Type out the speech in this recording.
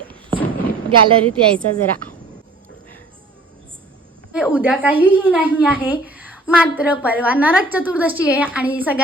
गॅलरीत यायचा जरा. हे उद्या काहीही नाही आहे, मात्र परवा नरक चतुर्दशी आहे आणि सगळ्या.